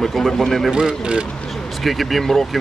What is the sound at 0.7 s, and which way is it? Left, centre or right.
Speech, right.